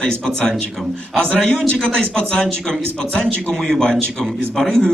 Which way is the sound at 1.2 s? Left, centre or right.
Centre.